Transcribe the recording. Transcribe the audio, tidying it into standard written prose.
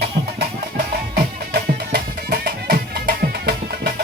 (no speech)